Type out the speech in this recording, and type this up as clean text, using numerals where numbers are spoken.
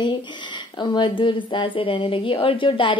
ही मधुरता से रहने लगी। और जो डायरेक्ट।